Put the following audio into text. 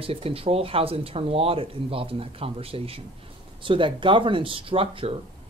Of control, how's internal audit involved in that conversation? So that governance structure.